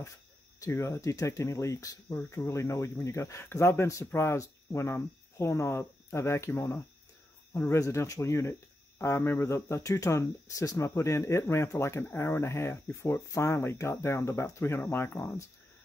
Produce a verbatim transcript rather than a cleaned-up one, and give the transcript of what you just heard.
To uh, detect any leaks or to really know when you go. Because I've been surprised when I'm pulling a, a vacuum on a, on a residential unit. I remember the, the two-ton system I put in, it ran for like an hour and a half before it finally got down to about three hundred microns.